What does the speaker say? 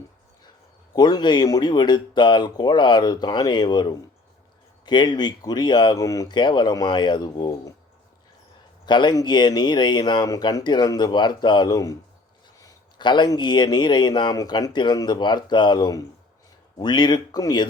கொள்கை முடிவெடுத்தால் கோளாறு தானே வரும். கேள்விக்குறியாகும், கேவலமாய் அது போகும். கலங்கிய நீரை நாம் கண் திறந்து பார்த்தாலும், கலங்கிய நீரை நாம் கண் திறந்து பார்த்தாலும் உள்ளிருக்கும் எது.